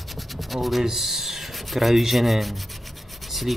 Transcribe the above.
All this corrosion and silly.